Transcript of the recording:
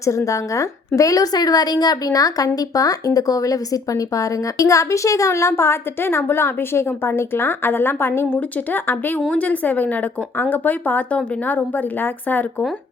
வச்சுருந்தாங்க. வேலூர் சைடு வரீங்க அப்படின்னா கண்டிப்பாக இந்த கோவிலை விசிட் பண்ணி பாருங்க. இங்கே அபிஷேகம்லாம் பார்த்துட்டு நம்மளும் அபிஷேகம் பண்ணிக்கலாம். அதெல்லாம் பண்ணி முடிச்சுட்டு அப்படியே ஊஞ்சல் சேவை நடக்கும். அங்கே போய் பார்த்தோம் அப்படின்னா ரொம்ப ரிலாக்ஸாக இருக்கும்.